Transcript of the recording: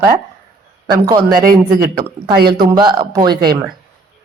അപ്പം നമുക്ക് 1.5 ഇഞ്ച് കിട്ടും തയ്യൽ തുമ്പ പോയി കഴിയുമ്പോൾ.